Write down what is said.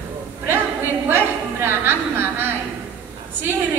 Brah Huêng Ueh mra ăn ma ay, jêh